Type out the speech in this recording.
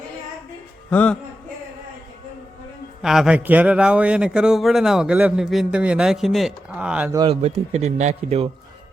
હા હા ભાઈ, ઘેરે આવો એને કરવું પડે ને. આમાં ગલેફની પિન તમે નાખીને આ દોડ બધી કરીને નાખી દેવો.